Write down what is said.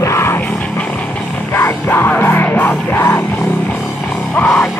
Victory of death! I